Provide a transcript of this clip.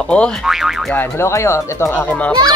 Ako. Yan, hello kayo. Ito ang aking mga